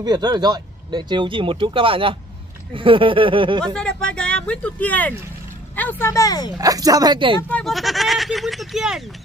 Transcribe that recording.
Việt rất là giỏi. Để chiều chỉ một chút các bạn nha. Você depois ganhar muito dinheiro. Eu saber. Sao vậy kì? Depois você ganhar aqui muito dinheiro.